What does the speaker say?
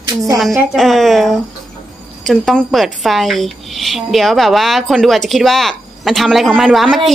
มัน จนต้องเปิดไฟ เดี๋ยวแบบว่าคนดูอาจจะคิดว่ามันทำอะไรของมันวะเมื่อกี้